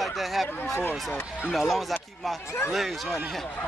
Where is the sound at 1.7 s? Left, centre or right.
Centre.